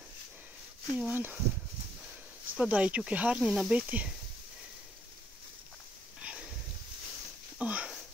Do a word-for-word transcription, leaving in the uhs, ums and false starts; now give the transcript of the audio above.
Іван складає тюки гарні, набиті. О.